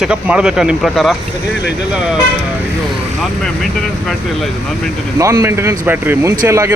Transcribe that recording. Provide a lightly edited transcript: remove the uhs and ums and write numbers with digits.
Checkup ಮಾಡಬೇಕಾ ನಿಮ್ಮ ಪ್ರಕಾರ? ಏನಿಲ್ಲ, ಇದೆಲ್ಲ ಇದು ನಾನ್ ಮೇಂಟೆನೆನ್ಸ್ ಬ್ಯಾಟ್ರಿ ಎಲ್ಲ, ಇದು ನಾನ್ ಮೇಂಟೆನೆನ್ಸ್. ನಾನ್ ಮೇಂಟೆನೆನ್ಸ್ ಬ್ಯಾಟ್ರಿ ಮುಂಚೆ ಎಲ್ಲ.